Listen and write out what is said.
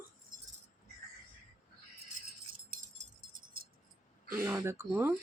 நல்லா வதக்குவோம்.